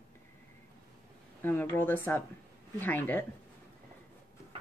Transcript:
I'm going to roll this up behind it.